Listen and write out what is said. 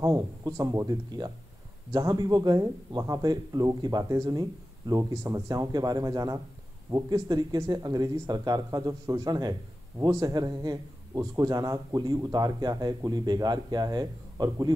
को संबोधित किया। जहाँ भी वो गए वहाँ पे लोगों की बातें सुनी, लोगों की समस्याओं के बारे में जाना, वो किस तरीके से अंग्रेजी सरकार का जो शोषण है वो सह रहे हैं उसको जाना, कुली उतार क्या है, कुली बेगार क्या है और कुली।